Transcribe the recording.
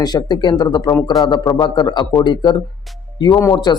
ಶಕ್ತಿ ಕೇಂದ್ರದ ಪ್ರಮುಖರಾದ ಪ್ರಭಾಕರ್ ಅಕೋಡಿಕರ್, ಯುವ ಮೋರ್ಚಾ.